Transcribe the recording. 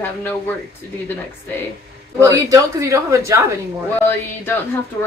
Have no work to do the next day. Well, you don't, because you don't have a job anymore. Well, you don't have to work.